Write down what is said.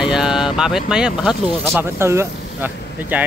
3 mét mấy mà hết luôn cả 3,4 mét á. Rồi đi chạy.